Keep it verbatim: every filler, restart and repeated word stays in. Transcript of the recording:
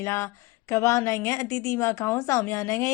လကမ္ဘာနိုင်ငံအသီးသီးမှခေါင်းဆောင်များနိုင်ငံ။